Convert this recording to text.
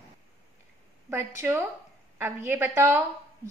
बच्चों, अब ये बताओ।